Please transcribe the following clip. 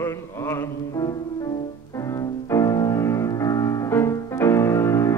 An.